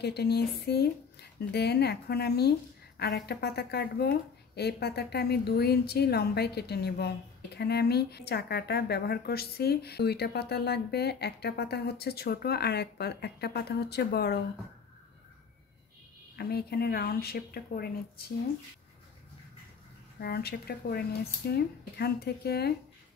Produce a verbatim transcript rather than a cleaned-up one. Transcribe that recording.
কেটে নিয়েছি। দেন এখন আমি আর একটা পাতা কাটবো। এই পাতাটা আমি দুই ইঞ্চি লম্বায় কেটে নিব। এখানে আমি চাকাটা ব্যবহার করছি, দুইটা পাতা লাগবে, একটা পাতা হচ্ছে ছোট আর এক একটা পাতা হচ্ছে বড়। আমি এখানে রাউন্ড শেপটা করে নিচ্ছি, রাউন্ড শেপটা করে নিয়েছি। এখান থেকে।